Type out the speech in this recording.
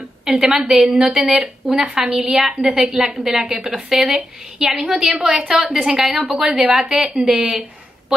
El tema de no tener una familia de la que procede, y al mismo tiempo esto desencadena un poco el debate de